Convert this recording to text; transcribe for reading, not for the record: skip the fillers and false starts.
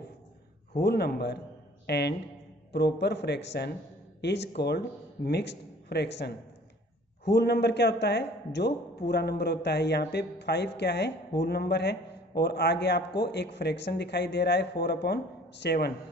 Whole number and proper fraction is called mixed fraction. Whole number क्या होता है? जो पूरा नंबर होता है। यहाँ पे 5 क्या है? होल नंबर है, और आगे आपको एक फ्रैक्शन दिखाई दे रहा है 4/7।